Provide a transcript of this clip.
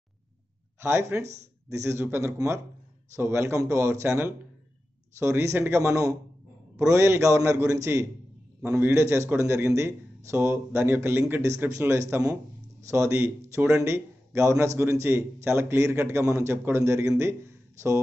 Hi friends, this is Upendra Kumar. So welcome to our channel. So రీసెంట్గా మనం ప్రోయల్ governor గురించి మనం video చేసుకోవడం జరిగింది. సో దాని యొక్క లింక్ డిస్క్రిప్షన్లో ఇస్తాము. సో అది చూడండి. గవర్నర్స్ గురించి చాలా క్లియర్ కట్గా మనం చెప్పుకోవడం జరిగింది. సో.